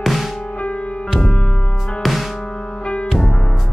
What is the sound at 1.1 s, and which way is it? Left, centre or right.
Music, centre.